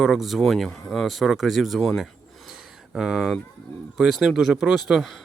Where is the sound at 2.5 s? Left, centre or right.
Centre.